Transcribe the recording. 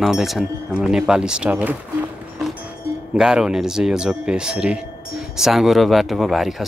बनाउँदैछन् हाम्रो नेपाली स्टाफहरू। गाह्रो हुने रहेछ यो जोक्पे, यसरी साँगुरो बाटोमा भारी।